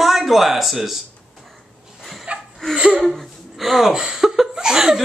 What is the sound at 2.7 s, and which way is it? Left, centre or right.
Speech, right.